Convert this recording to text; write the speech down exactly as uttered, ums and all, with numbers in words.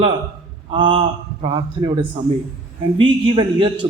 ആ പ്രാർത്ഥനയുടെ സമയം. And we give an ear to.